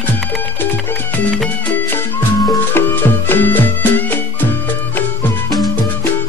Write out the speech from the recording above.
(no speech)